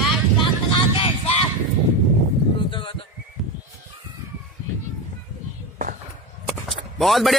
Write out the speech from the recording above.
बहुत बढ़िया।